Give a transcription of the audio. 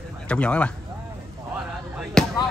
Trọng nhỏ các bạn.